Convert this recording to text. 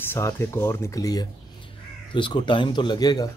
साथ एक और निकली है, तो इसको टाइम तो लगेगा।